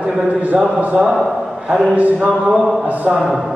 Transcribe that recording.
Hetibetî zaf wisa, Herîrî Sînan xo Esano.